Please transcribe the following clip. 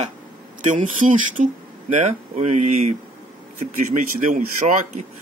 ter um susto, né? E simplesmente deu um choque.